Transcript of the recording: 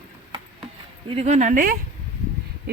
ఇదిగోనండి.